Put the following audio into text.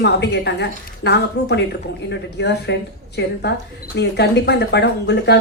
அப்படின்னு கேட்டாங்க. நாங்கள் ப்ரூவ் பண்ணிட்டு இருக்கோம். என்னோட டியர் ஃப்ரெண்ட் சேரன்பா, நீங்கள் கண்டிப்பாக இந்த படம் உங்களுக்காக.